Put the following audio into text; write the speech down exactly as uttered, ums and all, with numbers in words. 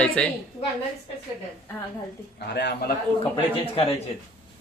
जायचंय. तू घालणारीस का स्वेटर? हा, घालते. अरे, आम्हाला कपडे चेंज करायचे.